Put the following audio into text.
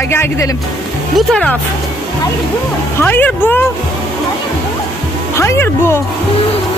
Gel gidelim. Bu taraf. Hayır bu. Hayır bu. Hayır bu.